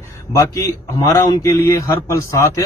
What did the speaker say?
बाकी हमारा उनके लिए हर पल साथ है।